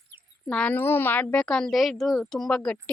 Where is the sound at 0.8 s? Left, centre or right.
Left.